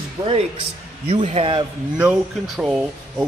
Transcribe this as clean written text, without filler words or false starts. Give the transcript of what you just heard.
Brakes, you have no control over.